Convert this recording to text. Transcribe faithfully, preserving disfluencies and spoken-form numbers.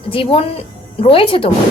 জীবন রয়েছে তোমার।